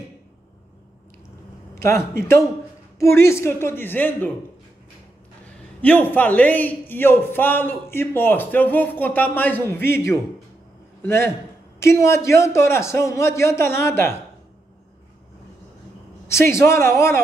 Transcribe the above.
Tá? Então, por isso que eu estou dizendo, e eu falei, e eu falo e mostro. Eu vou contar mais um vídeo, né? Que não adianta oração, não adianta nada. Vocês oram, ora,